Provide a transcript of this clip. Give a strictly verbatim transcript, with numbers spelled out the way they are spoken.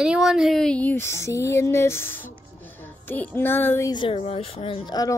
Anyone who you see in this, the, none of these are my friends. I don't.